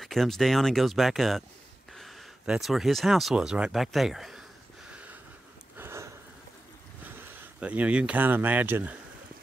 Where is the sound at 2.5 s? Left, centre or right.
Centre.